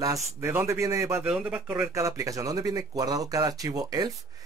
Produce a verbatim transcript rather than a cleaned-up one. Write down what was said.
Las, de dónde viene, de dónde va a correr cada aplicación, dónde viene guardado cada archivo ELF.